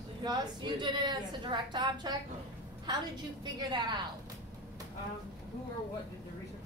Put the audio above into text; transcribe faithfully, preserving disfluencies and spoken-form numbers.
Gus, you did it as a direct object? How did you figure that out? Um, who or what did the research